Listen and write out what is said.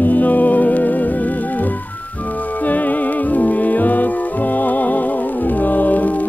Snow. Sing me a song of